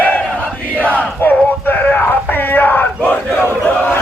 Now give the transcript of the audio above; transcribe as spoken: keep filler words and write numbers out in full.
বহুদের হাতিয়ার।